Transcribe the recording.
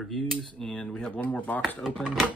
Reviews, and we have one more box to open.